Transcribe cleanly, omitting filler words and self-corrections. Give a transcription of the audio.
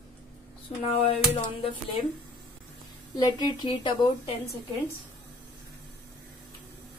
So now I will on the flame. Let it heat about 10 seconds.